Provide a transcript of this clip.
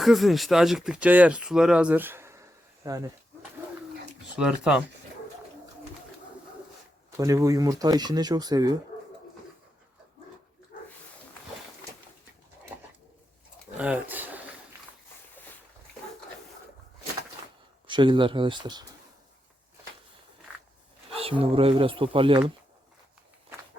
Kızın işte acıktıkça yer. Suları hazır. Yani suları tam. Tony bu yumurta işini çok seviyor. Evet. Bu şekilde arkadaşlar. Şimdi burayı biraz toparlayalım.